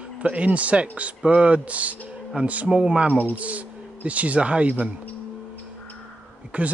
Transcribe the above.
For insects, birds and small mammals, this is a haven. Because